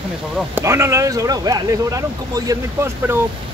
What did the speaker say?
Me sobró. No, no, no le sobró. Vea, le sobraron como 10.000 pesos, pero.